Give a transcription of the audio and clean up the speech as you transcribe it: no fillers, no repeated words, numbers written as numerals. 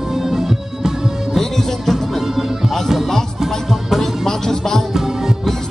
Ladies and gentlemen, as the last flight on parade marches by, please.